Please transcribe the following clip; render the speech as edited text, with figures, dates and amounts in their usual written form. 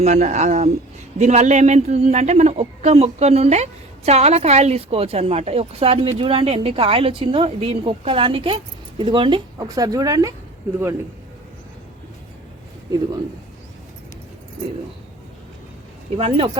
మన దీనివల్ల ఏమైతుందంటే మనం ఒక్క మొక్క నుండే చాలా కాయలు తీసుకోవచ్చు అనమాట. ఒకసారి మీరు చూడండి ఎన్ని కాయలు వచ్చిందో దీనికి ఒక్కదానికే. ఇదిగోండి ఒకసారి చూడండి, ఇదిగోండి ఇదిగోండి ఇదిగో ఇవన్నీ ఒక్క.